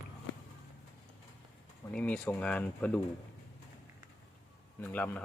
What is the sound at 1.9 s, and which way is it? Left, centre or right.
Speech, centre.